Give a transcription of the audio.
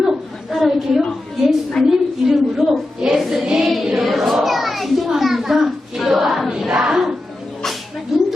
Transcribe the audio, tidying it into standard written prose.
따라할게요. 예수님 이름으로. 예수님 이름으로. 기도합니다. 기도합니다. 눈.